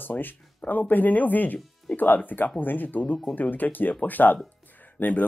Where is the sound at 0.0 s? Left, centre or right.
Left.